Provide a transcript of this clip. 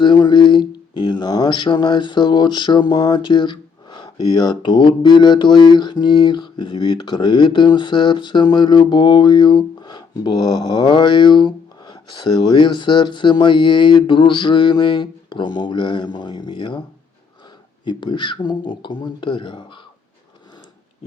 Землі і наша найсолодша матір, я тут біля твоїх ніг з відкритим серцем і любов'ю благаю, всели в серце моєї дружини, промовляємо ім'я і пишемо у коментарях.